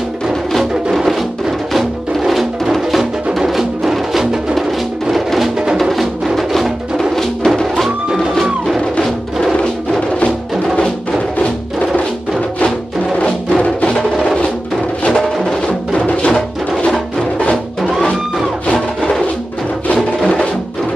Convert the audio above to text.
(no speech)